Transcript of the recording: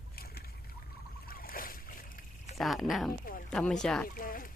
สระน้ำธรรมชาติ